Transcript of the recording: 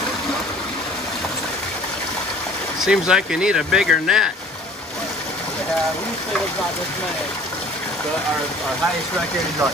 Seems like you need a bigger net. Yeah, usually there's not this many, but our highest record is about